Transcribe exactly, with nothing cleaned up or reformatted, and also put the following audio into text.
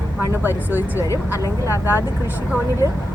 മണ്ണ് പരിശോധിച്ച് തരും. അല്ലെങ്കിൽ അതാത് കൃഷിഭവനിൽ.